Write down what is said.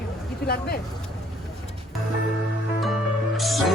কিছু লাগবে?